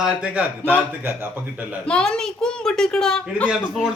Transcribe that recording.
താഴത്തേക്കാക്ക്, താഴത്തേക്കാക്ക്, അപ്പൊ കിട്ടല്ല. മാമ, നീ കുമ്പിട്ടിക്കടാ. എടി, നീ സ്പോൺസർ.